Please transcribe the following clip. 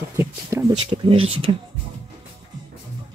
Такие тетрадочки, книжечки.